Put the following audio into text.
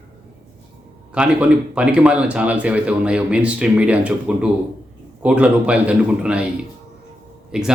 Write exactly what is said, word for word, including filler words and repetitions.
కానీ కొన్ని పనికి మాలిన ఛానల్స్ ఏవైతే ఉన్నాయో, main stream media అని చెప్పుకుంటూ కోట్ల రూపాయలు దండుకుంటున్నాయి. ఎగ్జాంపుల్.